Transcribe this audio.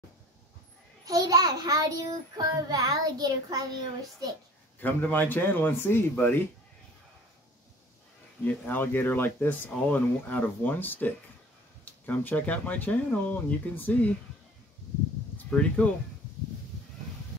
Hey Dad, how do you carve an alligator climbing over a stick? Come to my channel and see, buddy. You get alligator like this all in out of one stick. Come check out my channel and you can see. It's pretty cool.